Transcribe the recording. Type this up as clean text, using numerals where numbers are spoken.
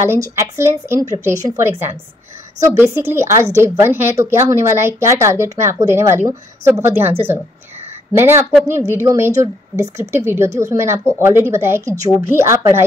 Challenge excellence in preparation for exams. So basically आज day 1 है, तो क्या होने वाला है, क्या टारगेट मैं आपको देने वाली हूँ, सो बहुत ध्यान से सुनो। मैंने आपको अपनी वीडियो में जो डिस्क्रिप्टिव वीडियो थी उसमें मैंने आपको ऑलरेडी बताया कि जो भी आप पढ़ाई